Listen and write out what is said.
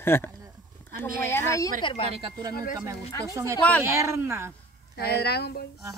A mí Como ya no hay Inter, va. Caricatura nunca me gustó, son eternas. La de Dragon Ball.